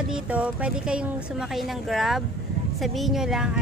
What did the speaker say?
Dito, pwede kayong sumakay ng Grab. Sabihin nyo lang.